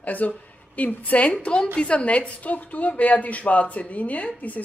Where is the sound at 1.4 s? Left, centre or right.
Left.